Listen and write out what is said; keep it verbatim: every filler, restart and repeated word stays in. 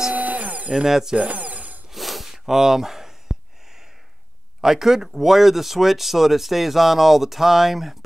And that's it. Um, I could wire the switch so that it stays on all the time.